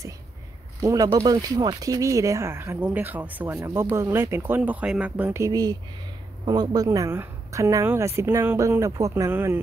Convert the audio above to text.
บุ๋มแล้วบ่เบิ่งที่ฮอดทีวีเลยค่ะ คันบุ๋มได้เข้าสวนนะ บ่เบิ่งเลย เป็นคนบ่ค่อยมักเบิ่งทีวี บ่มักเบิ่งหนัง คันหนังก็สินั่งเบิ่งแต่พวกหนังอัน